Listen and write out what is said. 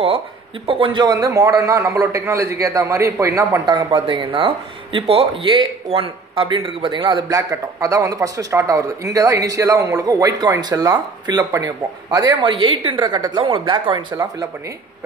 இப்போ கொஞ்சம் வந்து மாடர்னாக நம்மளோட டெக்னாலஜிக்கு ஏற்ற மாதிரி இப்போ என்ன பண்ணிட்டாங்க பார்த்தீங்கன்னா, இப்போ A1 அப்படின்னு இருக்கு பார்த்தீங்களா, அது பிளாக் கட்டம். அதான் வந்து ஃபஸ்ட்டு ஸ்டார்ட் ஆகுது. இங்கே தான் இனிஷியலாக உங்களுக்கு ஒயிட் காயின்ஸ் எல்லாம் ஃபில்அப் பண்ணி வைப்போம். அதே மாதிரி 8ன்ற கட்டத்தில் உங்களுக்கு பிளாக் காயின்ஸ் எல்லாம் ஃபில்அப் பண்ணி.